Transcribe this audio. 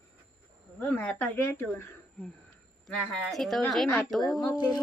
Mà ba rẽ trường. Thì tôi dễ mà tú.